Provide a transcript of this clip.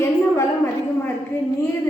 என்ன வளம் அதிகமாக இருக்குது, நீர்.